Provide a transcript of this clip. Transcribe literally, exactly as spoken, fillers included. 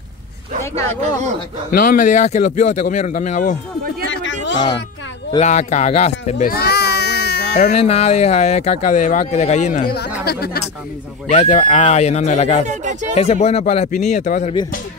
Te cagó. No me digas que los piojos te comieron también a vos. Ah, la cagaste, ves. Pero no es nada, hija, es caca de vaca, de gallina. Ya te va. Ah, llenando de la casa. Ese es bueno para las espinillas, te va a servir.